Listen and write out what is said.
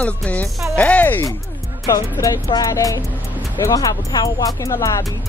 Understand? Hello. Hey. So today, Friday, they're going to have a power walk in the lobby.